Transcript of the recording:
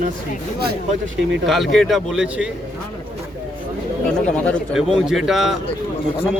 হয়তো সেই মেয়েটা। কালকে এটা বলেছি এবং যেটা মুখ্যমন্ত্রী।